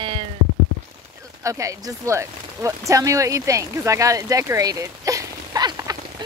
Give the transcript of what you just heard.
Okay, just look. Tell me what you think, because I got it decorated.